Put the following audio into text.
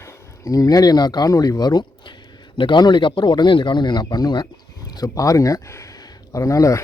இனி முன்னாடி நான் காணொளி வரும். இந்த காணொலிக்கு அப்புறம் உடனே இந்த காணொலியை நான் பண்ணுவேன். ஸோ பாருங்கள். அதனால்.